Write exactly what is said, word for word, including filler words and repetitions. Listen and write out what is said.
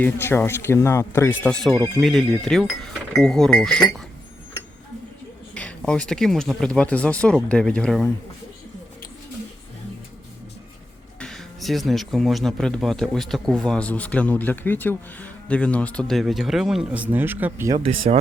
Чашки на триста сорок мілілітрів у горошок. А ось такі можна придбати за сорок дев'ять гривень. Зі знижкою можна придбати ось таку вазу скляну для квітів дев'яносто дев'ять гривень, знижка п'ятдесят.